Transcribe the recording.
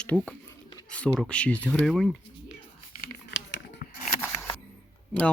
Штук 46 гривень. А